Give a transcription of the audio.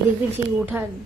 দেখবেন সেই ওঠা।